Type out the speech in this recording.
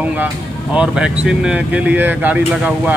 और वैक्सीन के लिए गाड़ी लगा हुआ।